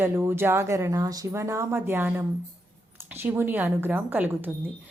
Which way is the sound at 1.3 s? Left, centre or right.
Right.